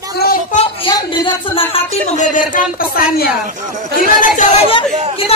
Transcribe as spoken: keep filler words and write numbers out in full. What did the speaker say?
Kelompok yang dengan senang hati membeberkan pesannya. Gimana caranya? Kita